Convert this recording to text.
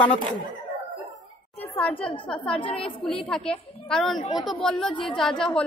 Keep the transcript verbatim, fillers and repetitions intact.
Surgeon surgeon এই স্কুলেই থাকে, কারণ ও তো বললো যে যা যা হলো।